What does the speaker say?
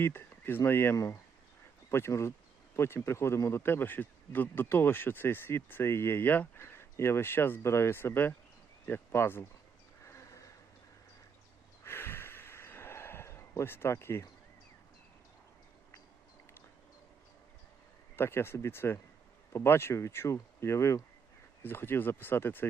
Пізнаємо, потім приходимо до тебе, до того, що цей світ — це і є я, і я весь час збираю себе як пазл. Ось так і так я собі це побачив, відчув, уявив і захотів записати це.